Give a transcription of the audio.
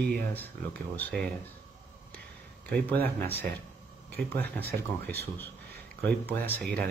Lo que vos eras. Que hoy puedas nacer, que hoy puedas nacer con Jesús, que hoy puedas seguir adelante.